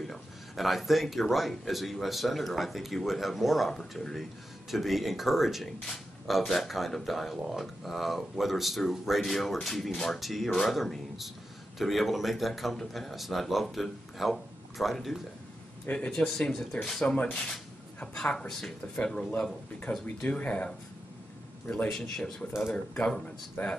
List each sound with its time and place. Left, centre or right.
0.1 s speech: centre
15.9 s speech: left
16.4 s speech: centre
21.8 s speech: centre
23.6 s speech: left